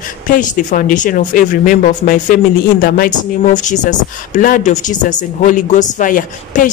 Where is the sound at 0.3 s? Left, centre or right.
Left.